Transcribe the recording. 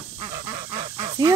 See you.